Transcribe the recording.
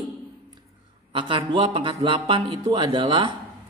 Akar 2 pangkat 8 itu adalah